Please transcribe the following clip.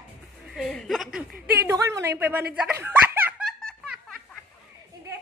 Di, idukol mo na yung 500 sa akin. Hindi.